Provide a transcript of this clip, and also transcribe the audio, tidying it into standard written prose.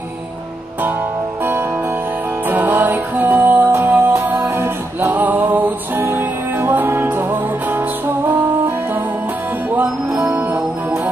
大概留住溫度、速度、溫柔。